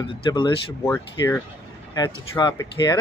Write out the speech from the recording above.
The demolition work here at the Tropicana.